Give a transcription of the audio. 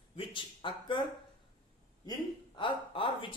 Which occur in or which